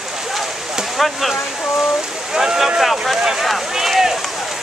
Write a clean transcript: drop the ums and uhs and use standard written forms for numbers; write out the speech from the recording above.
Press them. Press up out, press up out.